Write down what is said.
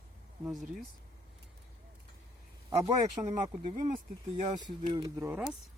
На зріз. Або якщо нема куди вимостити, я сюди у відро раз.